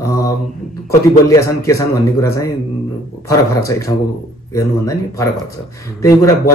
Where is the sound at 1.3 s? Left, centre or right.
Centre.